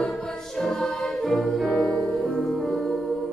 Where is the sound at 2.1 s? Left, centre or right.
Centre.